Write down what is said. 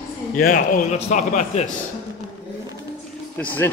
Yeah, oh, let's talk about this. This is